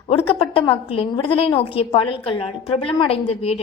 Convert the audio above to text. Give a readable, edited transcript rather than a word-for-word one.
ஒடுக்கப்பட்ட மக்களின் விடுதலை நோக்கிய பாடல்களால் பிரபலமடைந்த வேடன்.